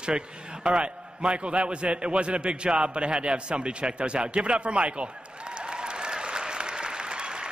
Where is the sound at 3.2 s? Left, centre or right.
Right.